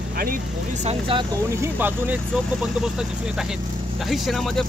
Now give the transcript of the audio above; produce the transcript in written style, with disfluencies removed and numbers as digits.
आणि पोलिसांचा दोन्ही बाजूने चोख बंदोबस्त दिसून येत आहेत. काही क्षणामध्ये.